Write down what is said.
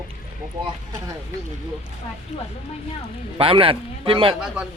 บ่พอ มีอีกอยู่ ปาดจวดลงมาเหี่ยวนี่ ปามนาดพิมพ์มา มาก่อน